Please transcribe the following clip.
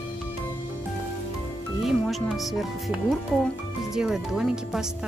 И можно сверху фигурку сделать, домики поставить.